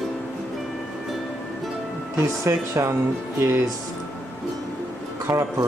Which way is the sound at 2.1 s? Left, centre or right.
Right.